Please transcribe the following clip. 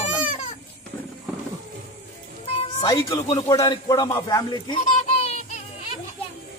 Cycle కొనుక్కోవడానికి కూడా మా ఫ్యామిలీకి.